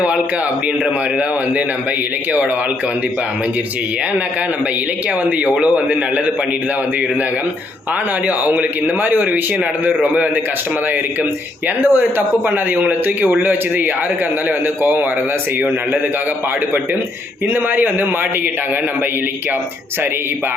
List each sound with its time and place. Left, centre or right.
5.6 s a man's voice: right
8.4 s a man's voice: right
11.8 s a man's voice: right
17.5 s speech: right